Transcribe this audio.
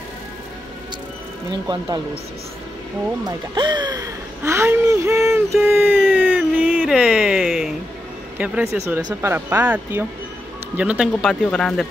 Miren cuántas luces. Oh my God. ¡Ay, mi gente! Miren. Qué preciosura. Eso es para patio. Yo no tengo patio grande.